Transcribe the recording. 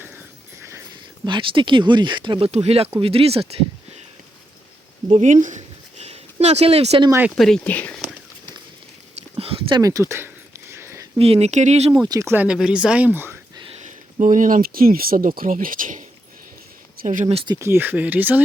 Бачите, який горіх, треба ту гіляку відрізати, бо він нахилився, немає як перейти. Це ми тут віники ріжемо, ті клени вирізаємо, бо вони нам тінь в садок роблять. Це вже ми стільки їх вирізали.